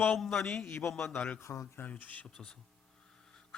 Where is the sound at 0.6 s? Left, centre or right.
Left.